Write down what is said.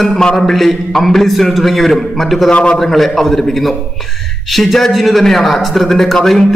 മാറമ്പിള്ളി, അമ്പിളി സുനിൽ തുടങ്ങിയവരും മറ്റു കഥാപാത്രങ്ങളെ അവതരിപ്പിക്കുന്നു. ഷിജ ജിനു തന്നെയാണ് ചിത്രത്തിന്റെ കഥയും.